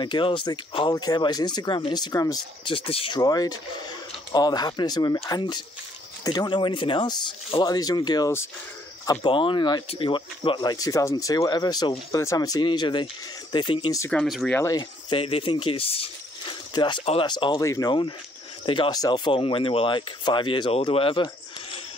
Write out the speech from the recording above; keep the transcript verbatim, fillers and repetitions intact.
The girls, they all they care about is Instagram. Instagram has just destroyed all the happiness in women, and they don't know anything else. A lot of these young girls are born in like what, what like two thousand two, whatever. So by the time a teenager, they, they think Instagram is reality. They, they think it's that's all that's all they've known. They got a cell phone when they were like five years old or whatever.